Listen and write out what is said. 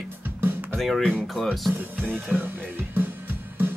I think we're getting close to finito, maybe.